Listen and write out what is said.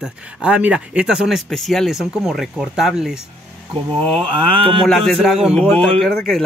Ah, mira, estas son especiales, son como recortables. Como las de Dragon Ball, ¿te acuerdas que